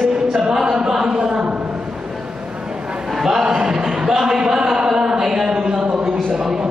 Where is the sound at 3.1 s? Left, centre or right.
Centre.